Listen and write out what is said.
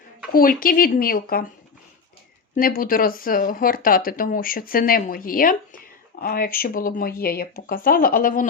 Кульки від Мілка. Не буду розгортати, тому що це не моє. А якщо було б моє, я б показала, але воно.